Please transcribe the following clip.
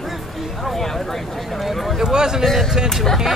It wasn't an intentional.